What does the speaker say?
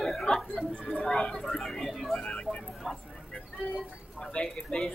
If they.